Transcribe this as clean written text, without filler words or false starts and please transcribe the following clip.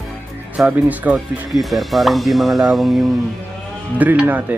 Sabi ni Scout Fish Keeper, para hindi mangalawang yung drill natin.